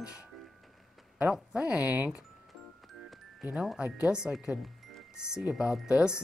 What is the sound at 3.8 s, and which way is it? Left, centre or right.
A woman's voice, centre.